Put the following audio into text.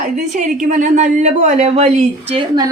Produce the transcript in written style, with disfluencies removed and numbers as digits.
ഇത് ശരിക്കും പറഞ്ഞാൽ നല്ല പോലെ വലിച്ച് നല്ല.